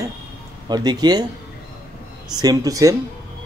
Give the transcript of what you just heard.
और देखिए same to same.